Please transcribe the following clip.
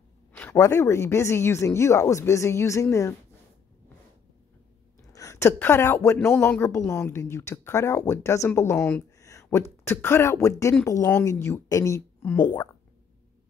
While they were busy using you, I was busy using them. To cut out what no longer belonged in you, to cut out what doesn't belong, to cut out what didn't belong in you anymore.